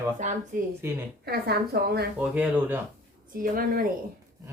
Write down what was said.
สามสี่ สี่นี่ 532นะ โอเครู้เรื่อง สี่มันมานี่